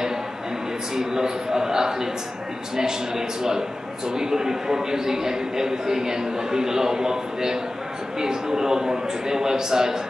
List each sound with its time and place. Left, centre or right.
0.9 s a man's voice: centre